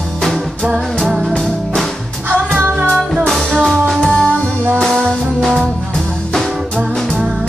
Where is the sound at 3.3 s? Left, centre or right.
Centre.